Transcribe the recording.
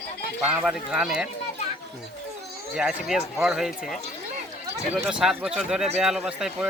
বাঙাবাড়ি গ্রামের যে আইসিডিএস ঘর হয়েছে, বিগত 7 বছর ধরে বেহাল অবস্থায় পড়ে।